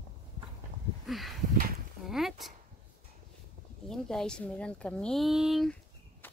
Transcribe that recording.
At ayan guys, meron kaming